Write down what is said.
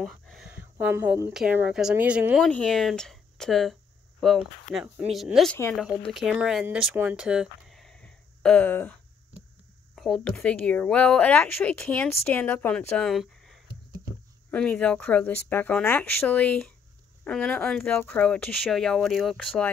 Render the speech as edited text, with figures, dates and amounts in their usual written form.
While I'm holding the camera, because I'm using one hand to, well, no, I'm using this hand to hold the camera and this one to hold the figure. Well, it actually can stand up on its own. Let me Velcro this back on. Actually, I'm going to unvelcro it to show y'all what he looks like.